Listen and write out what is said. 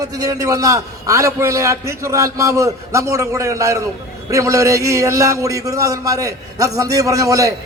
ചെയ്യേണ്ടി വന്ന ആലപ്പുഴയിലെ ആ ടീച്ചറുടെ ആത്മാവ് നമ്മുടെ കൂടെ ഉണ്ടായിരുന്നു. പ്രിയമുള്ളവരെ, ഈ എല്ലാം കൂടി ഗുരുനാഥന്മാരെ നേരത്തെ സന്ദീപ് പറഞ്ഞ പോലെ.